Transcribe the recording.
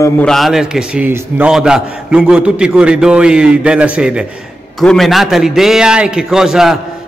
Murales che si snoda lungo tutti i corridoi della sede. Come è nata l'idea e che cosa